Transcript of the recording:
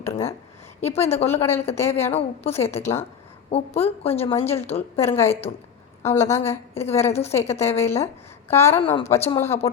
விட்ருங்க. இப்போ இந்த கொள்ளு கடையலுக்கு தேவையான உப்பு சேர்த்துக்கலாம். உப்பு, கொஞ்சம் மஞ்சள் தூள், பெருங்காயத்தூள், அவ்வளோதாங்க. இதுக்கு வேறு எதுவும் சேர்க்க தேவையில்லை. காரம் நம்ம பச்சை மிளகா போட்டு.